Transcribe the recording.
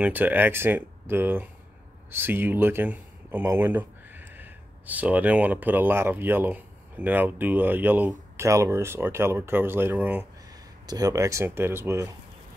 To accent the See You Looking on my window. So I didn't want to put a lot of yellow. And then I would do yellow calipers or caliper covers later on to help accent that as well.